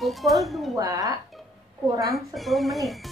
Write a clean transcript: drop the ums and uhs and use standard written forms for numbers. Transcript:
Pukul 2 kurang 10 menit.